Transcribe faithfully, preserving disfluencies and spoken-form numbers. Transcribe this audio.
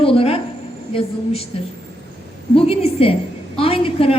Olarak yazılmıştır. Bugün ise aynı karar.